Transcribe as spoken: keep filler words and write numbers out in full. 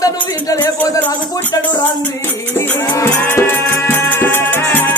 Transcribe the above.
నువ్వు ఇంట లేకపోతే రఘు పుట్టడు రంది.